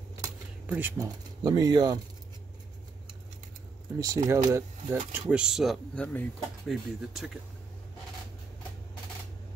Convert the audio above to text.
Pretty small. Let me see how that twists up. That may be the ticket.